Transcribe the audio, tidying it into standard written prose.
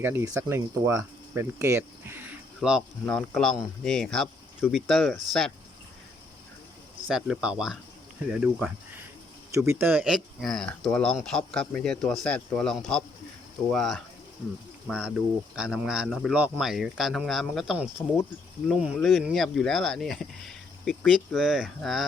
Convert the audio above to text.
กันอีกสักหนึ่งตัวเป็นเกต ลอกนอนกล่องนี่ครับจูปิเตอร์ Z Z หรือเปล่าวะ เดี๋ยวดูก่อน จูปิเตอร์ X ตัวรองท็อปครับ ไม่ใช่ตัว Z ตัวรองท็อปตัว มาดูการทำงานเนาะเป็นลอกใหม่ การทำงานมันก็ต้อง smooth นุ่มลื่นเงียบอยู่แล้วล่ะนี่ ปิ๊กๆเลย